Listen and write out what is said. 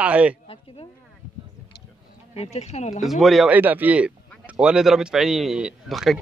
اهي. هات كده. هي بتتخن ولا حاجة؟ اصبري يا إيه ده، في إيه؟ هو أنا ضربت في عيني دخان.